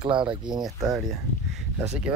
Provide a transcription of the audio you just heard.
Clara aquí en esta área. Así que.